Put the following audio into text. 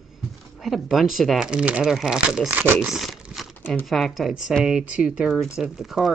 I had a bunch of that in the other half of this case. In fact, I'd say 2/3 of the card.